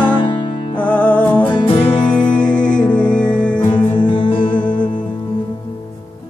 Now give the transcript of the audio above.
How I need you.